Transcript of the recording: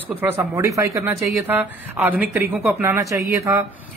उसको थोड़ा सा मॉडिफाई करना चाहिए था, आधुनिक तरीकों को अपनाना चाहिए था।